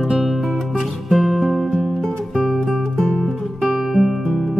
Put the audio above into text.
(no speech)